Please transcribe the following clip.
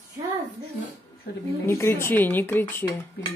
Не кричи, не кричи.